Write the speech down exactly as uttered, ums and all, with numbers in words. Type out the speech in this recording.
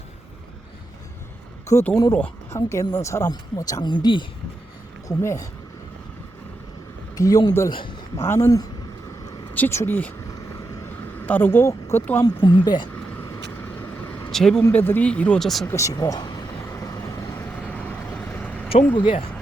그 돈으로 함께 했는 사람, 뭐 장비 구매 비용들 많은 지출이 따르고 그 또한 분배, 재분배들이 이루어졌을 것이고, 종국에.